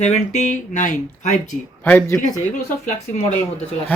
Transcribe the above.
79 5G। 5G। ঠিক আছে, এগুলো সব ফ্ল্যাগশিপ মডেলের মধ্যে চলে আসছে।